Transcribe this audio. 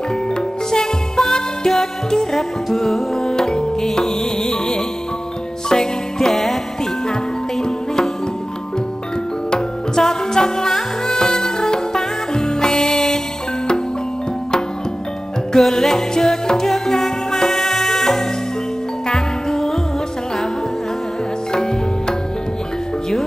Sing padha direbuti, sing dadi atine cocok lan rupane, golek jodoh Kang Mas kanggo selawase.